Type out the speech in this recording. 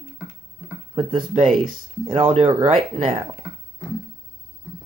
with this base, and I'll do it right now.